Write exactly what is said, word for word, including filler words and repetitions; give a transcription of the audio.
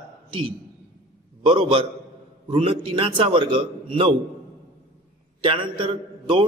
तीन बरोबर ऋण तीनाचा वर्ग नऊ, त्यानंतर दोन.